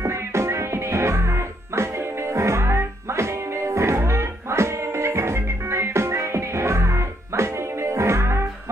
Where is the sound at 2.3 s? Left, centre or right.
Right.